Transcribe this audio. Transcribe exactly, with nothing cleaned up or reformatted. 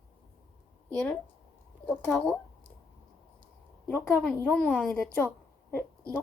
얘를 이렇게 하고 이렇게 하면 이런 모양이 됐죠. 이렇게.